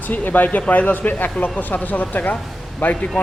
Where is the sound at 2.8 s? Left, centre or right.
Left.